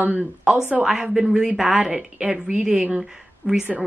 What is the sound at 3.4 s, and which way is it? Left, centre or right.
Speech, right.